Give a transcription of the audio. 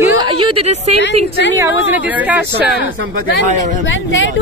You did the same thing to me. I was in a discussion. Somebody hire him. When they do.